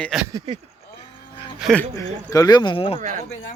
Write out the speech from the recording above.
เขาลืมหู บ่เป็นหยัง